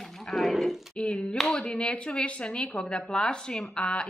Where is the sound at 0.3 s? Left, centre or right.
Centre.